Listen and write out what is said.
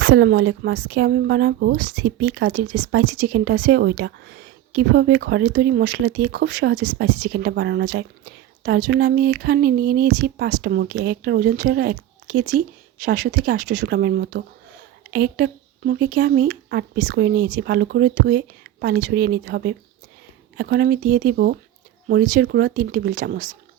আসসালামু আলাইকুম। আজকে আমি বানাবো সিপি কাজির যে স্পাইসি চিকেনটা আছে ওইটা। কীভাবে ঘরে তৈরি মশলা দিয়ে খুব সহজে স্পাইসি চিকেনটা বানানো যায়, তার জন্য আমি এখানে নিয়ে নিয়েছি 5টা মুরগি। এক একটার ওজন ছিল 1 কেজি 700 থেকে 800 গ্রামের মতো। এক একটা মুরগিকে আমি 8 পিস করে নিয়েছি। ভালো করে ধুয়ে পানি ছড়িয়ে নিতে হবে। এখন আমি দিয়ে দিব মরিচের গুঁড়ো 3 টেবিল চামচ।